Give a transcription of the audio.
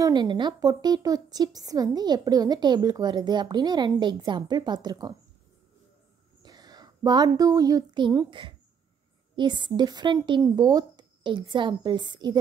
இன்னொன்று என்னென்னா, potato chips வந்து எப்படி வந்து டேபிளுக்கு வருது அப்படின்னு ரெண்டு எக்ஸாம்பிள் பார்த்துருக்கோம். What do you think is different in both examples? இது.